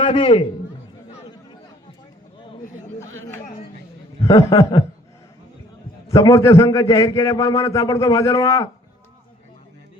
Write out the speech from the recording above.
आधी. समोरचे संघ जाहीर केल्याप्रमाणे ताबडतोब हजर व्हा.